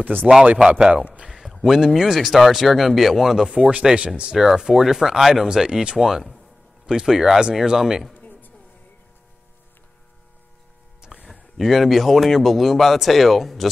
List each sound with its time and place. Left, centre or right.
0.0 s speech: right
0.7 s speech: centre
1.3 s speech: centre
3.4 s speech: centre
5.6 s speech: centre
5.9 s speech: centre
8.1 s a sound: left
11.0 s music: centre
11.5 s speech: centre